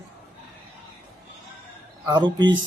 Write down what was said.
આરોપી.